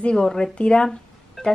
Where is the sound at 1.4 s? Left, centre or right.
Centre.